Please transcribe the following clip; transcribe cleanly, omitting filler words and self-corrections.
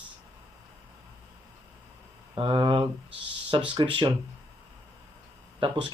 Subscription. Tapos.